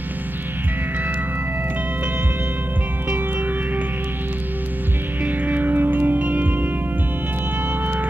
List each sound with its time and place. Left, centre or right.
5.2 s music: right